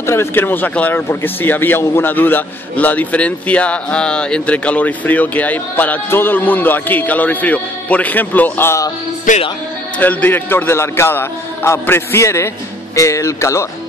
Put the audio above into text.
Otra vez queremos aclarar, porque si había alguna duda, la diferencia entre calor y frío que hay para todo el mundo aquí, calor y frío. Por ejemplo, Pere, el director de la Arcada, prefiere el calor.